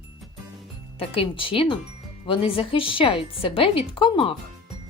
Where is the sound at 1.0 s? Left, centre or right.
Centre.